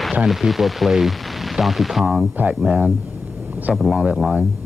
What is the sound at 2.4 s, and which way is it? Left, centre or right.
Speech, right.